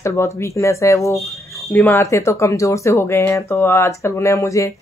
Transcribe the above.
बहुत वीकनेस है, वो बीमार थे तो कमज़ोर से हो गए हैं, तो आजकल उन्हें मुझे।